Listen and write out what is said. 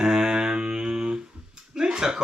No i co?